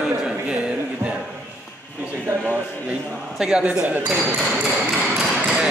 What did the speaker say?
Drink. Yeah, let me get that. Appreciate that, boss. Yeah, you take it out there to the table. Yeah.